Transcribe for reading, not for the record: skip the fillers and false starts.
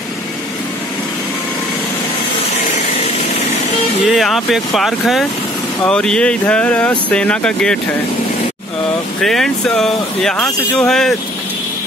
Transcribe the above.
ये यहाँ पे एक पार्क है और ये इधर सेना का गेट है। फ्रेंड्स यहाँ से जो है।